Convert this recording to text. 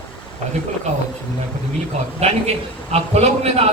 రజకులు కావచ్చు, లేకపోతే వీళ్ళు కావచ్చు, దానికి ఆ కులం మీద.